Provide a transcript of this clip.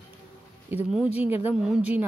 இது மூஞ்சிங்கிறத மூஞ்சின்னு.